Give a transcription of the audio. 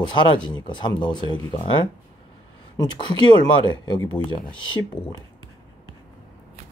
사라지니까 3 넣어서 여기가. 그게 얼마래? 여기 보이잖아. 15래.